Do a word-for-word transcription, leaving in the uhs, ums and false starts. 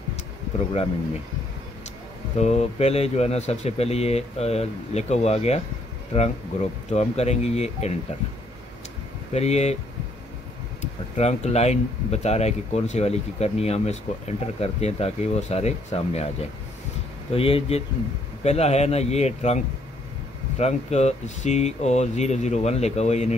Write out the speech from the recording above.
Programming में। तो पहले जो है ना, सबसे पहले ये लिखा हुआ आ गया ट्रंक ग्रुप, तो हम करेंगे ये एंटर। फिर ये ट्रंक लाइन बता रहा है कि कौन से वाली की करनी है, हम इसको एंटर करते हैं ताकि वो सारे सामने आ जाए। तो ये जो पहला है ना, ये trunk trunk C O zero zero one लिखा हुआ है, यानी।